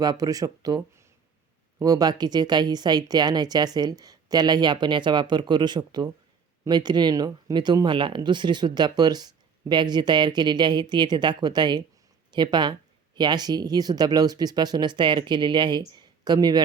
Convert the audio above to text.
वापरू शकतो व बाकीचे काही साहित्य आणायचे असेल त्यालाही आपण याचा वापर करू शकतो. मैत्रिणींनो, मी तुम्हाला दुसरीसुद्धा पर्स बॅग जी तयार केलेली आहे ती येथे दाखवत आहे. हे पहा, ही अशी ही सुद्धा ब्लाऊज पीसपासूनच तयार केलेली आहे. कमी वेळात.